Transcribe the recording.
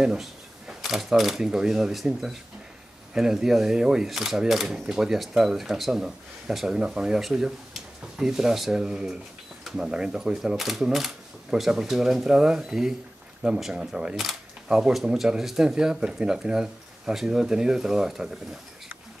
Menos ha estado en 5 viviendas distintas. En el día de hoy se sabía que podía estar descansando en casa de una familia suya y tras el mandamiento judicial oportuno, pues se ha producido la entrada y lo hemos encontrado allí. Ha opuesto mucha resistencia, pero al final ha sido detenido y trasladado a estas dependencias.